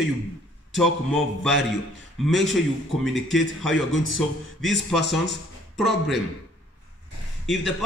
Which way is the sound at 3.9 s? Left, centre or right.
Left.